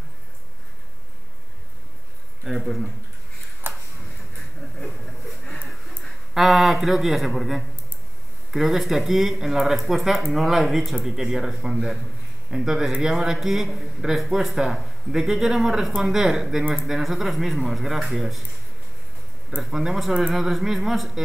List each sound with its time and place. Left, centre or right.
2.4 s speech: centre
3.6 s tick-tock: right
4.7 s a sound: centre
6.0 s a man's voice: centre
19.6 s speech: centre